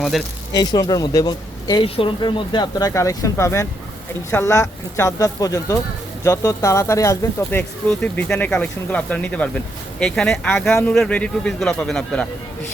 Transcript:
আমাদের এই শোরুমটার মধ্যে। এবং এই শোরুমটার মধ্যে আপনারা কালেকশন পাবেন ইনশাল্লাহ চাঁদ রাত পর্যন্ত। যত তাড়াতাড়ি আসবেন তত এক্সক্লুসিভ ডিজাইনের কালেকশনগুলো আপনারা নিতে পারবেন। এখানে আগানুরের রেডি টু পিসগুলো পাবেন আপনারা।